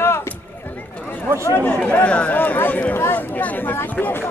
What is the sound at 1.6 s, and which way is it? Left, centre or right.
Speech, left.